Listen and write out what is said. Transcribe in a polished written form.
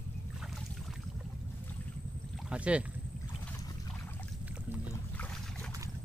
আছে।